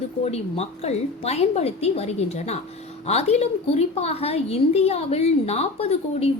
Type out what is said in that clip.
கோடி மக்கள் பயன்படுத்தி வருகின்றனர். அதிலும் குறிப்பாக இந்தியாவில் 40 கோடி.